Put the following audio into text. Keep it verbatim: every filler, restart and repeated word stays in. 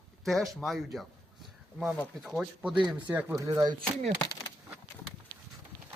Теж маю дяку. Мама, підходь, подивимося, як виглядають сім'ї.